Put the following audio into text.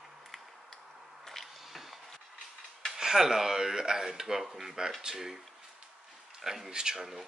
Hello and welcome back to Amy's channel.